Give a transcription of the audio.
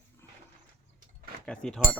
ก็สิถอด